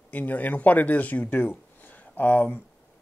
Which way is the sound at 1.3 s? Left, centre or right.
Left.